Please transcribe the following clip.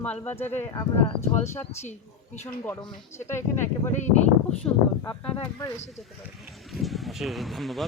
মালবাজারে আমরা ঝলসাচ্ছি ভীষণ গরমে, সেটা এখানে একেবারেই নেই। খুব সুন্দর, আপনারা একবার এসে যেতে পারবেন। অশেষ ধন্যবাদ।